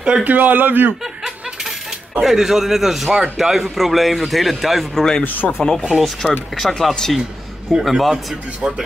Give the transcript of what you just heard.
Dankjewel, I love you. Oké, dus we hadden net een zwaar duivenprobleem. Dat hele duivenprobleem is soort van opgelost. Ik zal je exact laten zien hoe en wat.